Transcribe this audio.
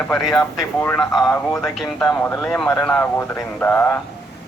ಪರ್ಯಾಪ್ತಿ ಪೂರ್ಣ ಆಗುವುದಕ್ಕಿಂತ ಮೊದಲೇ ಮರಣ ಆಗುವುದರಿಂದ.